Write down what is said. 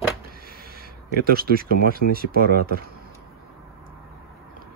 Эта штучка масляный сепаратор.